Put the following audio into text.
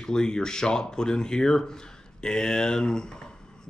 Your shot put in here, and